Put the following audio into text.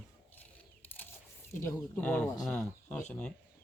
এটা হোক একটু বড় আছে। হ্যাঁ, সমস্যা নেই।